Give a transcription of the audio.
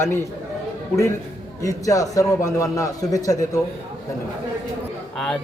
आणि पुढील ईदच्या सर्व बांधवांना शुभेच्छा देतो. धन्यवाद. आज.